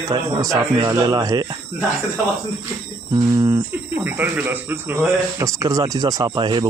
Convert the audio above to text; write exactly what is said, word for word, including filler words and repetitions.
साप मिळालेला आहे. हम्म, टस्कर जातीचा साप आहे.